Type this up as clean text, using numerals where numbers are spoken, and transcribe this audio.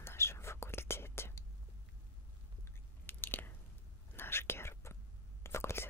Нашем факультете. Наш герб. Факультет.